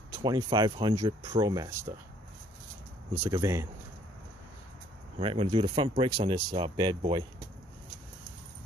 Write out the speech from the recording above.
2500 ProMaster. Looks like a van. All right, I'm gonna do the front brakes on this bad boy.